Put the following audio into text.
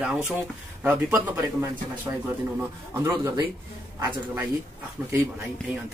आउँछौँ र विपदमा परेको मान्छेलाई सहयोग गरिदिनु हुन अनुरोध गर्दै आजको लागि आफ्नो केही भनाइ यहीँ अन्त्य।